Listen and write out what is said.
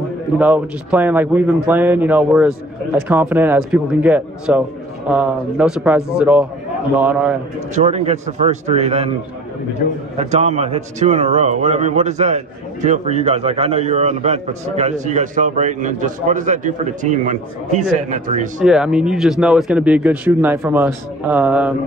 You know, just playing like we've been playing, you know, we're as confident as people can get. So no surprises at all, you know, on our end. Jordan gets the first three, then Adama hits two in a row. What does that feel for you guys? Like, I know you were on the bench, but you guys celebrating, and just what does that do for the team when he's hitting the threes? Yeah, I mean, you just know it's going to be a good shooting night from us.